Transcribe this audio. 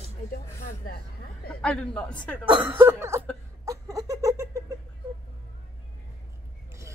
I don't have that happen. I did not say the word ship.